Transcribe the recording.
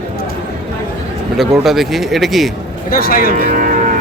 এটা গরুটা দেখি, এটা কি? এটা সাইকেল।